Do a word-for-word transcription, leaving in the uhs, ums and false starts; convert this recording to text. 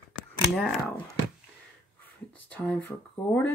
Now, it's time for Gordon.